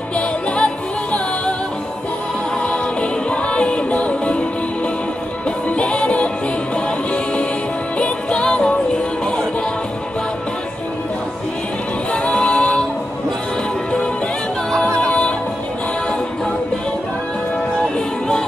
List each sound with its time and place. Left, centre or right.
0.1 s music: left
2.6 s music: left
5.7 s music: left
8.0 s music: left
12.1 s music: left
15.0 s music: centre